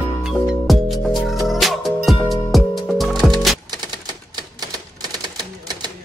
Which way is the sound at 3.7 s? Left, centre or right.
Centre.